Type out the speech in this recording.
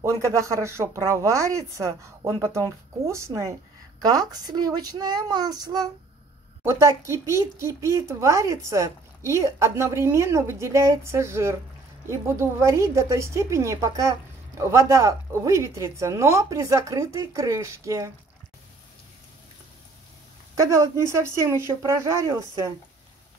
Он когда хорошо проварится, он потом вкусный, как сливочное масло. Вот так кипит, кипит, варится, и одновременно выделяется жир. И буду варить до той степени, пока вода выветрится, но при закрытой крышке. Когда вот не совсем еще прожарился,